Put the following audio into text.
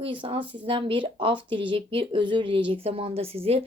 Bu insan sizden bir af dileyecek, bir özür dileyecek. Zamanda sizi